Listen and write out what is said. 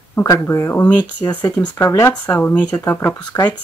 Ну, как бы уметь с этим справляться, уметь это пропускать.